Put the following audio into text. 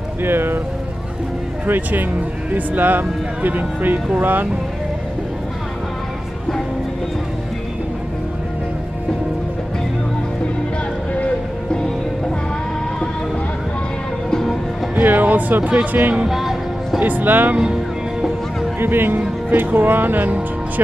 They're preaching Islam, giving free Quran. They are also preaching Islam, giving free Quran and.